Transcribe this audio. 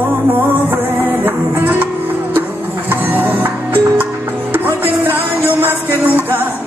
Cómo duele. Hoy te extraño más que nunca.